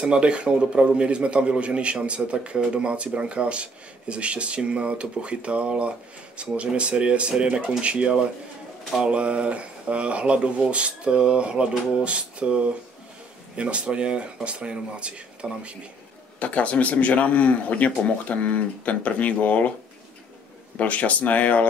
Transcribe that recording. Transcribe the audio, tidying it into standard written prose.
Se nadechnout, opravdu měli jsme tam vyložené šance, tak domácí brankář i se štěstím to pochytal a samozřejmě série nekončí, ale hladovost je na straně domácích, ta nám chybí. Tak já si myslím, že nám hodně pomohl ten první gól. Byl šťastný, ale